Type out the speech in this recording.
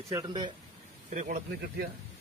ചേട്ടന്റെ കുളത്തിന് കിട്ടിയ.